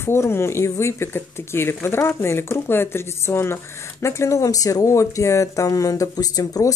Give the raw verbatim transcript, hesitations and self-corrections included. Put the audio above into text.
Форму и выпек, это такие или квадратные, или круглые традиционно. На кленовом сиропе, там, допустим, просто.